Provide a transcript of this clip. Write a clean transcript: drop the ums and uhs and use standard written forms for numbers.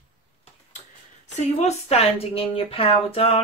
So you were standing in your power, darling.